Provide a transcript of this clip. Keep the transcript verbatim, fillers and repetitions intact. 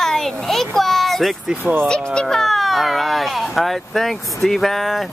Equals sixty-four. sixty-four. All right. All right. Thanks, Steven.